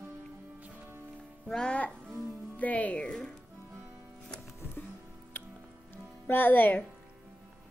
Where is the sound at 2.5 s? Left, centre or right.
Left.